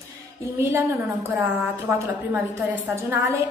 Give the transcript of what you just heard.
Il Milan non ha ancora trovato la prima vittoria stagionale.